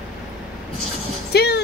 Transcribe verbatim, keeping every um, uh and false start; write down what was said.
Two.